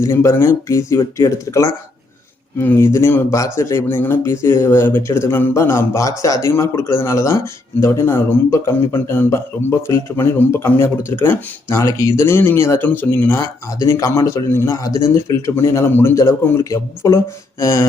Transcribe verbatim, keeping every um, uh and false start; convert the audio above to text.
இதுலேயும் பாருங்கள், பிசி வெட்டி எடுத்துருக்கலாம். இதுலேயும் பாக்ஸை ட்ரை பண்ணிங்கன்னா பிசி வெற்றி எடுத்துக்கலாம் நண்பா. நான் பாக்ஸை அதிகமாக கொடுக்குறதுனால தான் இந்த வாட்டி நான் ரொம்ப கம்மி பண்ணிட்டேன் நண்பா. ரொம்ப ஃபில்ட்ரு பண்ணி ரொம்ப கம்மியாக கொடுத்துருக்குறேன். நாளைக்கு இதுலேயும் நீங்கள் ஏதாச்சும் ஒன்று சொன்னீங்கன்னா, அதுலேயும் கமெண்ட் சொல்லியிருந்தீங்கன்னா, அதுலேருந்து ஃபில்ட்ரு பண்ணி என்னால் முடிஞ்ச அளவுக்கு உங்களுக்கு எவ்வளோ.